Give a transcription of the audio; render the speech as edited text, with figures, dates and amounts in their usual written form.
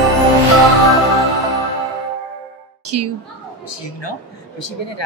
ရှိဘူး။ မရှိဘူးနော်။မရှိဘဲနဲ့။